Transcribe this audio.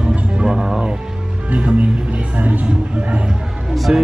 Wow. នេះក៏មានវិទ្យាសាស្ត្រចំពោះខ្លួនឯង។